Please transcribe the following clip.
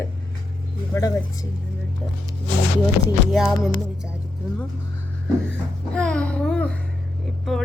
ഇവിടെ വെച്ച് ഇരുന്നിട്ട് വീഡിയോ ചെയ്യാമെന്ന് വിചാരിക്കുന്നു. ഇപ്പോൾ.